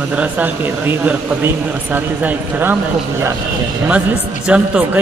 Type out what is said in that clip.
मदरसा के दीगर कदीम असातिज़ा किराम को भी याद किया। मजलिस जम तो गई।